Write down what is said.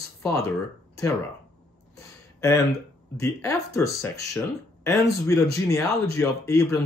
father, Terah. And the after section ends with a genealogy of Abram's